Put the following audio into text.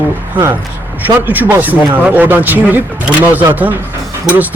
Ha. Şu an üçü bassın yani. Oradan çevirip bunlar zaten burası.